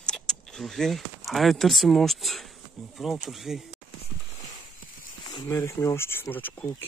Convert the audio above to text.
Трофей. Хайде, търсим още. Направо трофей. Намерихме още смрачкулки.